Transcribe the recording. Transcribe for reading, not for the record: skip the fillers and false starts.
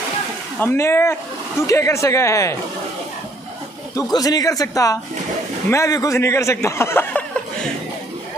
हमने तू क्या कर सका है? तू कुछ नहीं कर सकता, मैं भी कुछ नहीं कर सकता।